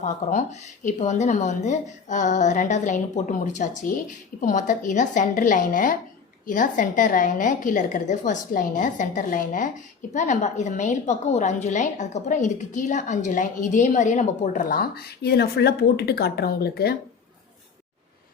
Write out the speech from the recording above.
பார்க்குறோம். இப்போ வந்து நம்ம வந்து ரெண்டாவது லைனு போட்டு முடிச்சாச்சு. இப்போ மொத்த இதான் சென்டர் லைனு, இதான் சென்டர் லைனு, கீழே இருக்கிறது first line, centre line. இப்போ நம்ம இதை மேல் பக்கம் ஒரு 5 லைன், அதுக்கப்புறம் இதுக்கு கீழே 5 லைன், இதே மாதிரியே நம்ம போட்டுடலாம். இதை நான் ஃபுல்லாக போட்டுட்டு காட்டுறேன் உங்களுக்கு.